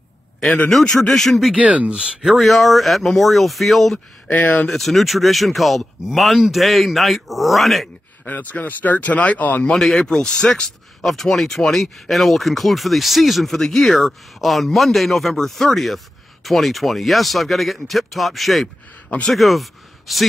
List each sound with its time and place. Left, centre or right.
0.7 s speech: centre
1.5 s speech: right
2.2 s speech: centre
4.3 s speech: left
4.6 s speech: centre
8.3 s speech: left
9.7 s speech: centre